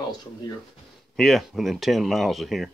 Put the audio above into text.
Miles from here. Yeah, within 10 miles of here.